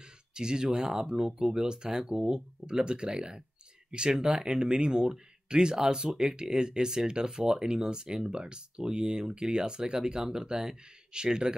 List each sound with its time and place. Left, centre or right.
0.0 s speech: centre